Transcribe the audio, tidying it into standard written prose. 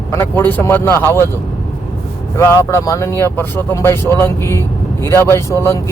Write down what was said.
અને કોળી સમાજના હાવજો એવા આપણા માનનીય પરસોત્તમભાઈ સોલંકી, હીરાભાઈ સોલંકી.